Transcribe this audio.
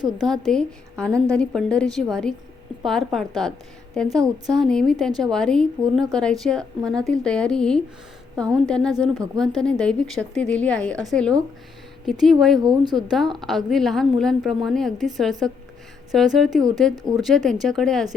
सुद्धा ते आनंदाने पंढरीची वारी पार पाडतात. त्यांचा उत्साह नेहमी त्यांच्या वारी पूर्ण करायची मनातील तयारीही पाहून त्यांना जणू भगवंताने दैविक शक्ती दिली आहे असे लोक कितीही वय होऊनसुद्धा अगदी लहान मुलांप्रमाणे अगदी सळसळती ऊर्जा त्यांच्याकडे असे.